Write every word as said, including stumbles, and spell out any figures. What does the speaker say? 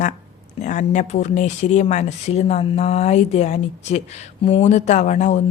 അന്നപൂർണേശ്വരിയെ മനസ്സിൽ നന്നായി ധ്യാനിച്ച് മൂന്ന് തവണ ഒന്ന്.